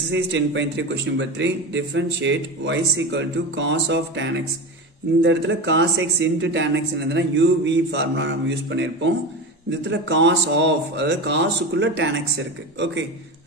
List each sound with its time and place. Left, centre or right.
0.1 s a man's voice: right